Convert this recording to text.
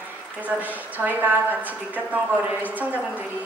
그래서 저희가 같이 느꼈던 거를 시청자분들이